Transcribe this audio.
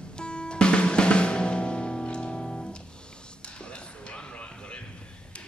Oh, that's the one, right, got it.